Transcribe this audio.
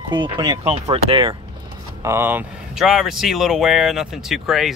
Cool, plenty of comfort there. Driver's seat, little wear, nothing too crazy.